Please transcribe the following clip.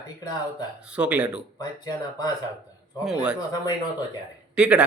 ટીકડા આવતા. ચોકલેટો. 5 6 ના 5 આવતા. શું વાત? ચોકલેટનો સમય નહોતો ત્યારે. ટીકડા.